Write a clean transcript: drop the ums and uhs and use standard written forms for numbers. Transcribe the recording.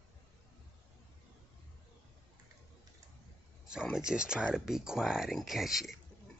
So I'm going to just try to be quiet and catch it.